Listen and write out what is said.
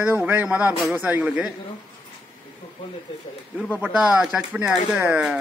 உபயோகமாக தான் இருக்கும் விவசாயிகளுக்கு. விருப்பப்பட்டால் சர்ச் பண்ணி இது.